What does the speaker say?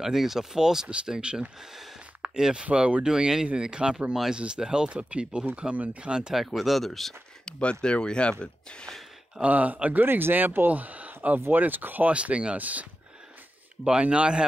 I think it's a false distinction if we're doing anything that compromises the health of people who come in contact with others. But there we have it. A good example of what it's costing us by not having